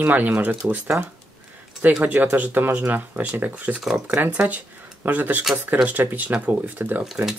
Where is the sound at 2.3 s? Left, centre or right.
Right.